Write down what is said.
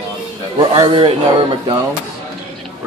Where are we right now? We're at McDonald's.